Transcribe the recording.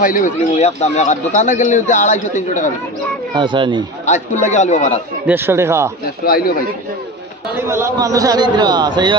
পাইলে বেশি এক দাম, আর দোকানে গেলে 250-300 টাকা বেশি। আচ্ছা নি। আজকুল লাগে আলু অফার আছে। 150 টাকা। 150 আইলেও পাইছে। মেলাত মানুষ আরিদ্রা।